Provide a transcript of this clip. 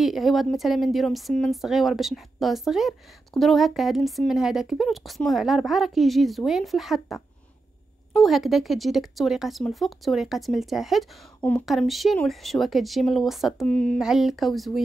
عوض مثلا ما نديرو مسمن صغير باش نحطوه صغير، تقدروا هكا هذا المسمن هذا كبير وتقسموه على 4، راه كيجي زوين في الحطه. وهكذا كتجي داك التوريقات من الفوق، التوريقات من التحت ومقرمشين، والحشوه كتجي من الوسط معلكه وزوينه.